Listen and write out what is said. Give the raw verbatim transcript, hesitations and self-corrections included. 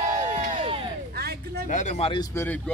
Let the marine spirit go.